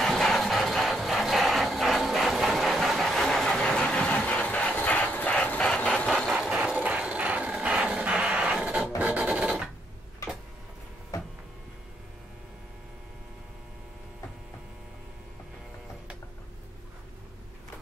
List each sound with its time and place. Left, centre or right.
0.0 s music: centre
6.0 s engine: centre
6.5 s vehicle: centre
9.0 s music: right